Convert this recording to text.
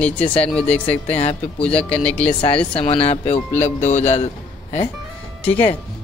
नीचे साइड में देख सकते हैं यहाँ पे पूजा करने के लिए सारे सामान यहाँ पे उपलब्ध हो जाता है, ठीक है।